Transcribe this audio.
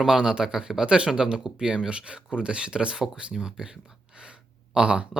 Normalna taka chyba. Też ją dawno kupiłem już. Kurde, się teraz fokus nie łapie chyba. Aha, no.